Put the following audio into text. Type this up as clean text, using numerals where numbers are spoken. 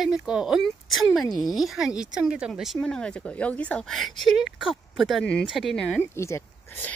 할미꽃 엄청 많이 한 2,000개 정도 심어놔가지고 여기서 실컷 보던 자리는 이제.